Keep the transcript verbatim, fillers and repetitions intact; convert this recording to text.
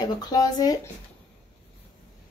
I have a closet.